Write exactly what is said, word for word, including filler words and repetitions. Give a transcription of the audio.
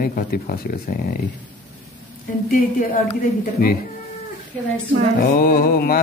कति फसेको छ यहाँ। अनि त्यही त्यो अड्किँदै भित्र। हो हो।